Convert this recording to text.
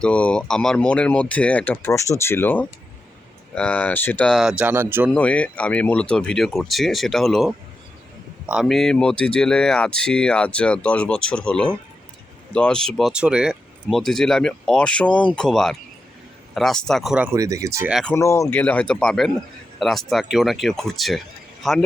তো আমার মনের মধ্যে একটা প্রশ্ন ছিল, সেটা জানার জন্যই আমি মূলত ভিডিও করছি। সেটা হলো, আমি মতিঝিলে আছি আজ 10 বছর হলো। 10 বছরে মতিঝিলে আমি অসংখ্যবার রাস্তা খোঁড়াখুঁড়ি দেখেছি। এখনও গেলে হয়তো পাবেন রাস্তা কেউ না কেউ খুঁড়ছে।